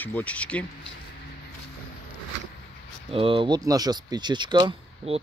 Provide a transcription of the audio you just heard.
Бочечки. Вот наша спичечка. Вот.